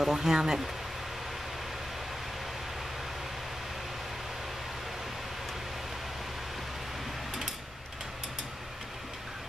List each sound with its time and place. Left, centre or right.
0.0 s speech: centre